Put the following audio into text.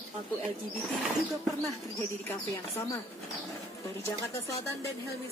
Pelaku LGBT juga pernah terjadi di kafe yang sama. Dari Jakarta Selatan dan Helmi.